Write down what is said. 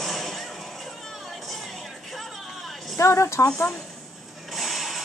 No, don't taunt them.